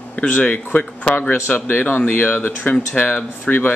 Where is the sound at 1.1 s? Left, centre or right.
Left.